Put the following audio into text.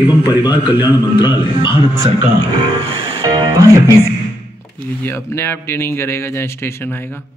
एवं परिवार कल्याण मंत्रालय, भारत सरकार। पाएं अपनी। ठीक है जी, अपने आप ट्यूनिंग करेगा जहाँ स्टेशन आएगा।